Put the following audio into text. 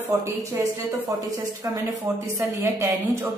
40 chest है तो 40 chest का मैंने फोर्थ हिस्सा लिया है 10 इंच और।